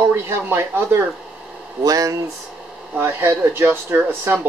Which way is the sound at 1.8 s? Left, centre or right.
Right.